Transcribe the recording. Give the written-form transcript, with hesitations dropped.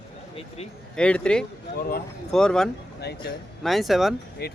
83 83 41 41 97 97. 8.